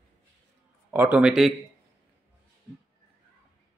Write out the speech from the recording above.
Automatic.